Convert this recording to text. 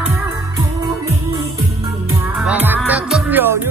Vâng, em test rất nhiều những.